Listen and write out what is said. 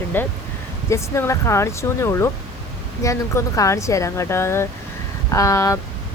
ഉണ്ട്. ജസ്റ്റ് നിങ്ങളെ കാണിച്ചു എന്നേ ഉള്ളൂ. ഞാൻ നിങ്ങൾക്കൊന്ന് കാണിച്ചു തരാം കേട്ടോ.